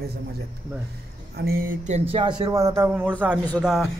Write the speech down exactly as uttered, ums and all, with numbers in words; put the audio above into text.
समाजात. बर. आणि त्यांच्या आशीर्वादामुळेच आम्ही सुद्धा.